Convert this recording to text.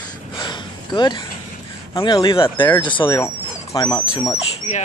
Good. I'm gonna leave that there just so they don't climb out too much. Yeah.